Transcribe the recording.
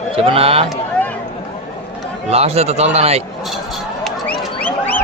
చెప్పనా లాస్ట్ జత తోలుతున్నాయి.